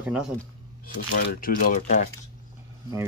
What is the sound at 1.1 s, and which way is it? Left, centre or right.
Speech, left.